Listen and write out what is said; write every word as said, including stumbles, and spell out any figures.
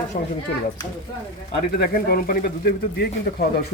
সঙ্গে সঙ্গে চলে যাচ্ছে। আর এটা দেখেন, গরম পানি বা দুধের ভিতর দিয়ে কিন্তু খাওয়া দাওয়া।